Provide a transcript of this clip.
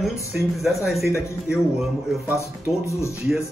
Muito simples, essa receita aqui eu amo, eu faço todos os dias.